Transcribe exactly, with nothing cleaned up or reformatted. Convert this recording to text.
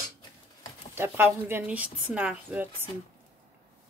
Da brauchen wir nichts nachwürzen.